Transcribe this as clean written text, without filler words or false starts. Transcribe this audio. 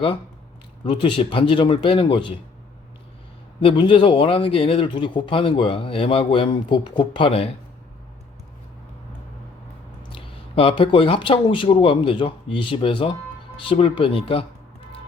루트 10 반지름을 빼는 거지. 근데 문제에서 원하는 게 얘네들 둘이 곱하는 거야. M하고 M 곱하네. 앞에 거 이거 합차 공식으로 가면 되죠. 20에서 10을 빼니까.